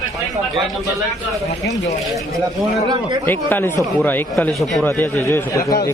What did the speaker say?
4100 પૂરા, 4100 પૂરા થયા છે, જોઈ શકો છો.